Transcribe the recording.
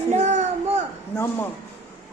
નમ. નમ.